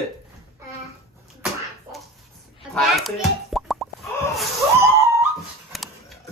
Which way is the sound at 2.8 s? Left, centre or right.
Centre.